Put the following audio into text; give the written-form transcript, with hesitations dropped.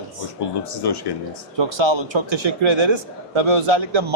Hoş buldum. Siz de hoş geldiniz. Çok sağ olun. Çok teşekkür ederiz. Tabii özellikle